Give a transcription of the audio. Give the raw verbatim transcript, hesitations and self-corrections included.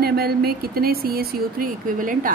M L में कितने C A C O three equivalent.